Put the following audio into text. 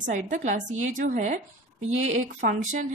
Inside the class. ये जो है ये एक फंक्शन।